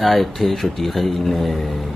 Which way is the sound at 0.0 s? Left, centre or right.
Centre.